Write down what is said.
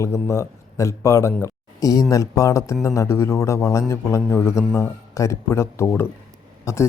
നൽകുന്ന നെൽപ്പാടങ്ങൾ. ഈ നെൽപ്പാടത്തിന്റെ നടുവിലൂടെ വളഞ്ഞു പുളഞ്ഞൊഴുകുന്ന കരിപ്പുഴത്തോട്. അത്.